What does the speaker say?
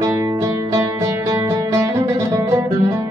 (no speech)